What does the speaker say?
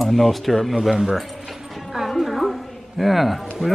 On No Stirrup November? I don't know. Yeah, we